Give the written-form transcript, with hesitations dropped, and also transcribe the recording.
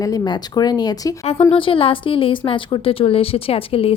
Match করে নিয়েছি। এখন হচ্ছে lastly less match করতে চলে এসেছি। আজকে লেস।